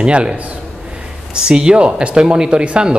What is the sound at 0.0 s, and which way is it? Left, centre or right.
Speech, right.